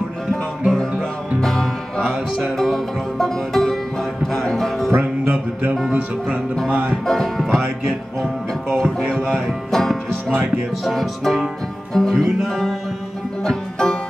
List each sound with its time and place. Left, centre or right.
1.4 s music: centre
6.7 s music: right
7.1 s music: centre
9.7 s music: centre
10.3 s music: right
10.8 s music: centre
13.4 s music: centre